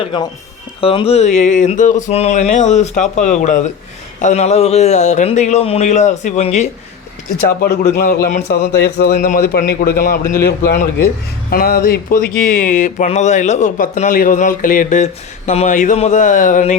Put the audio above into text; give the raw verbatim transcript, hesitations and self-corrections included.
இருக்கணும். அது வந்து எ- எந்த ஒரு சூழ்நிலையிலையும் அது ஸ்டாப் ஆகக்கூடாது. அதனால ஒரு ரெண்டு கிலோ மூணு கிலோ அரிசி பொங்கி சாப்பாடு கொடுக்கலாம். ஒரு லெமன் சாதம், தயிர் சாதம் இந்த மாதிரி பண்ணி கொடுக்கலாம் அப்படின்னு சொல்லி ஒரு பிளான் இருக்குது. ஆனால் அது இப்போதைக்கு பண்ணதா இல்லை. ஒரு பத்து நாள் இருபது நாள் கழியட்டு, நம்ம இதை மொதல் ரன்னிங்.